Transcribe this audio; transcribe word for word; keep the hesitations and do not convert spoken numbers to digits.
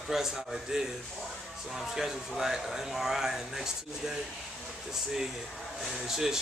Compress how it did. So I'm scheduled for like an M R I next Tuesday to see, and it should.